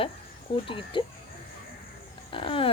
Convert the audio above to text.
கூட்டிக்கிட்டு.